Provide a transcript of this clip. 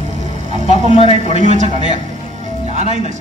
അപ്പാപ്പന്മാരായി തുടങ്ങി വെച്ച കടയാ ഞാനായി നശിപ്പിച്ചത്.